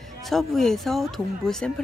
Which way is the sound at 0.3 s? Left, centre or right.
Centre.